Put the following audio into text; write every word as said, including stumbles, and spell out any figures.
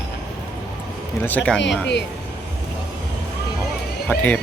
มีราชการมา พี่ พระเทพ。